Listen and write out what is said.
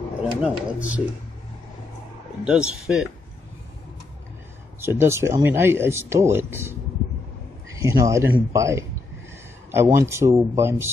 I don't know. Let's see. It does fit. So it does fit. I mean, I stole it. You know, I didn't buy it. I want to buy.